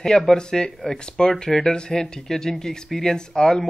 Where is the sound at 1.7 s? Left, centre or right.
Left.